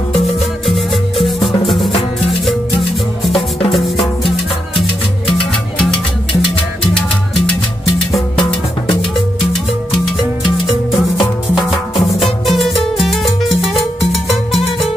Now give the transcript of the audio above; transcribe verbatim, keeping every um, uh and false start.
(no speech)